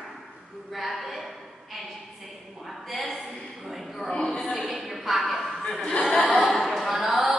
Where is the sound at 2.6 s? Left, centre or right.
Centre.